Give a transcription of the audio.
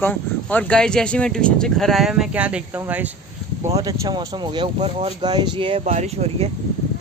और गाइस जैसे मैं ट्यूशन से घर आया, मैं क्या देखता हूँ गाइस, बहुत अच्छा मौसम हो गया ऊपर। और गाइस ये बारिश हो रही है।